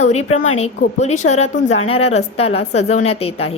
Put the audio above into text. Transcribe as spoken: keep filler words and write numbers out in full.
नवरीप्रमाणे खोपोली शहरातून जाणाऱ्या रस्त्याला सजवण्यात येत आहे.